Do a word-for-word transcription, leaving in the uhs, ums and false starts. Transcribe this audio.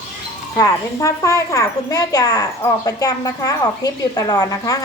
ค่ะเป็นผ้าฝ้ายค่ะ คุณแม่จะออกประจำนะคะ ออกคลิปอยู่ตลอดนะคะ